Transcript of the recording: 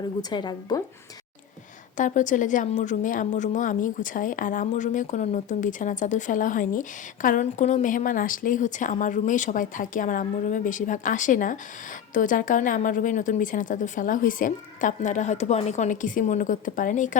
গুছাই রাখবো। তারপর চলে যাই আম্মুর রুমে। আম্মুর রুমও আমি গুছাই। আর আম্মুর রুমে কোনো নতুন বিছানা চাদর ফেলা হয়নি, কারণ কোনো মেহমান আসলেই হচ্ছে আমার রুমেই সবাই থাকে, আমার আম্মুর রুমে বেশিরভাগ আসে না। তো যার কারণে আমার রুমে নতুন বিছানা চাদর ফেলা হয়েছে। তা আপনারা হয়তো অনেক অনেক কিছুই মনে করতে পারেন। এই।